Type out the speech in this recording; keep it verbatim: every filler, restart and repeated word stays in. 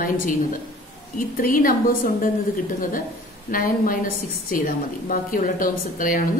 ചെയ്യുന്നത്. ഈ three numbers ഉണ്ടെന്നത് കിട്ടുന്നത് nine minus six ചെയ്താൽ മതി. ബാക്കിയുള്ള ടേംസ് എത്രയാണെന്ന്.